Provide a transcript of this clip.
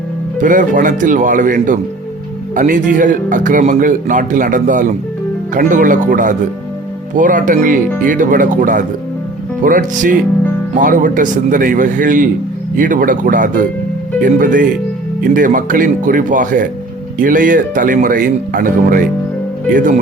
பிறர் பணத்தில் வாழ வேண்டும். அநீதிகள் அக்கிரமங்கள் நாட்டில் நடந்தாலும் கண்டுகொள்ளக்கூடாது. போராட்டங்களில் ஈடுபடக்கூடாது. புரட்சி, மாறுபட்ட சிந்தனை இவைகளில் ஈடுபடக்கூடாது என்பதே இன்றைய மக்களின், குறிப்பாக இளைய தலைமுறையின் அணுகுமுறை. எது?